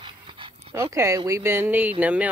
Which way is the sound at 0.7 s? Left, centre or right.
Centre.